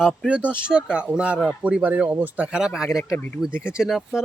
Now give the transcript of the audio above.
প্রিয় দর্শক, ওনার পরিবারের অবস্থা খারাপ। আগের একটা ভিডিও দেখেছেন আপনারা।